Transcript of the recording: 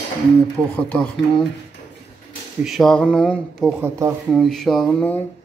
הנה פה חתכנו, יישרנו, פה חתכנו, יישרנו.